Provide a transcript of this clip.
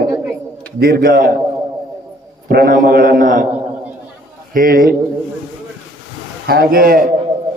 ದೀರ್ಘ ಪ್ರಣಾಮಗಳನ್ನು ಹೇಳಿ, ಹಾಗೆ.